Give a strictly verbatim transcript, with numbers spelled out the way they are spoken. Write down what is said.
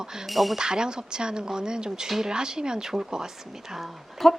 너무 다량 섭취하는 거는 좀 주의를 하시면 좋을 것 같습니다. 아,